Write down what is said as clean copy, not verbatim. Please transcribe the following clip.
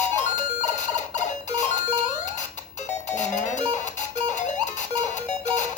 Gel.